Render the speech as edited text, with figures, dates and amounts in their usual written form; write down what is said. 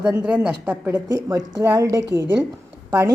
സ്വാതന്ത്ര്യം നഷ്ടപ്പെടുത്തി മറ്റൊരാളുടെ കീഴിൽ പണി.